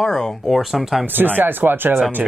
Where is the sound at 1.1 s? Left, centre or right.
Right.